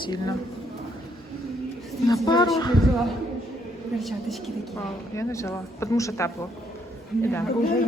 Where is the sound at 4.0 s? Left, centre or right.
Centre.